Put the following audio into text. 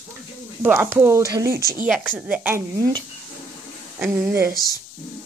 But I pulled Hawlucha EX at the end, and then this.